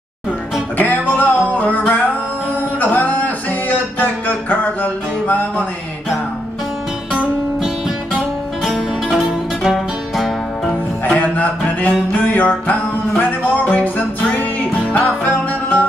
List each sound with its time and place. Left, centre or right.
0.7 s music: left
9.1 s music: centre
10.6 s music: centre
11.1 s music: left